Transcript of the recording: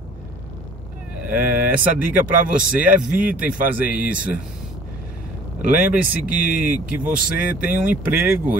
Essa dica para você, evitem fazer isso. Lembre-se que você tem um emprego.